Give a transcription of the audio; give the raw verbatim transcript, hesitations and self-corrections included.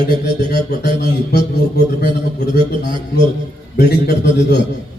ಎರಡು ಎಕರೆ ಜಾಗ ಕೊಟ್ಟಾಗ ನಾವು ಇಪ್ಪತ್ತ್ ಮೂರು ಕೋಟಿ ರೂಪಾಯಿ ನಮಗೆ ಕೊಡಬೇಕು, ನಾಲ್ಕು ಫ್ಲೋರ್ ಬಿಲ್ಡಿಂಗ್ ಕಟ್ಕೊಂಡಿದ್ವು.